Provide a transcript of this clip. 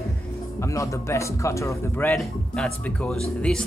I'm not the best cutter of the bread. That's because this